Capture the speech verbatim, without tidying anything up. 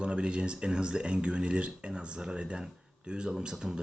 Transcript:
Kullanabileceğiniz en hızlı, en güvenilir, en az zarar eden döviz alım satım.